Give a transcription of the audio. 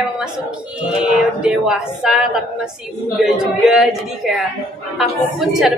Memasuki dewasa tapi masih muda juga, jadi kayak aku pun cara